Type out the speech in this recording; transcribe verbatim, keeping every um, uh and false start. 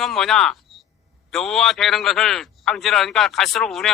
뭐냐? 노후화되는 것을 방지를 하니까 갈수록 운행.